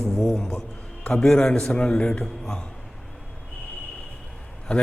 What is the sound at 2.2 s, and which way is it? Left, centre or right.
Speech, centre.